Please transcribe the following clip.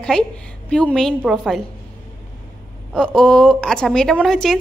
দেখাই, view main profile. ও ও আচ্ছা, মেয়েটা মনে হয় চেঞ্জ।